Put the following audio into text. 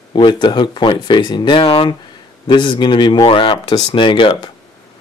with the hook point facing down, this is going to be more apt to snag up.